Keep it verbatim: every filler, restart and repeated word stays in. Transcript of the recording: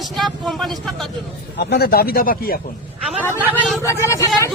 Staff, company staff, তার জন্য। আপনাদের দাবি দাবা কি এখন? আমাদের দাবি।